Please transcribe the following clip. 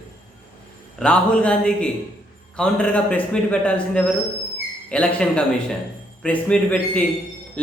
రాహుల్ గాంధీకి కౌంటర్గా press meet పెట్టాల్సింది ఎవరు? Election commission. Press meet పెట్టి.